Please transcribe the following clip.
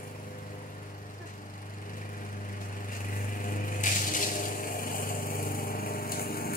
(no speech)